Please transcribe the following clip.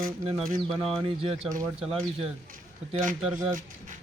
ને નવીન બનાવવાની જે ચળવળ ચલાવી છે, તો તે અંતર્ગત.